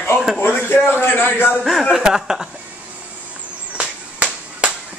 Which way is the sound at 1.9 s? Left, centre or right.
Centre.